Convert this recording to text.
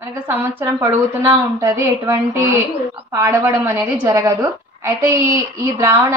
మనకు సంవత్సరం పొడుగుతూనే ఉంటుంది, ఎటువంటి పాడవడం అనేది జరగదు. అయితే ఈ ద్రావణ.